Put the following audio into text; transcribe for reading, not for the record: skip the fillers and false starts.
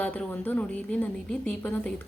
ಆದರೂ ಒಂದು ನೋಡಿ, ಇಲ್ಲಿ ನಾನು ಇಲ್ಲಿ ದೀಪನ ತೆಗೆದುಕೊಂಡು.